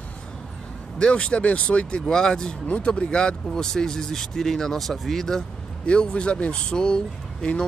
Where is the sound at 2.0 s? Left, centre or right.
Centre.